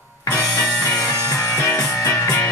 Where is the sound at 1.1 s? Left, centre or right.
Left.